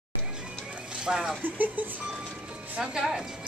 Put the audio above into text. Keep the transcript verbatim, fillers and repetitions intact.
Wow. Okay.